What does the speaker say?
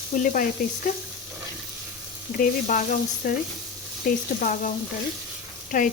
ఉల్లిపాయ paste. Gravy బాగా వస్తుంది, టేస్ట్ బాగా ఉంటుంది. ట్రై.